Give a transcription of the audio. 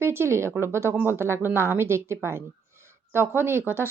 পেয়েছিলি?" একলব্য তখন বলতে লাগলো, "না, আমি দেখতে পাইনি।" তখন এই কথা।